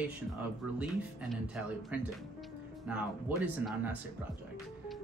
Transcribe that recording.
Of relief and intaglio printing. Now, what is an Ananase project?